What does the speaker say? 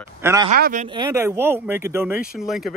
And I haven't, and I won't make a donation link of